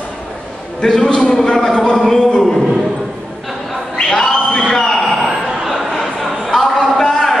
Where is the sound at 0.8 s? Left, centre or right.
Centre.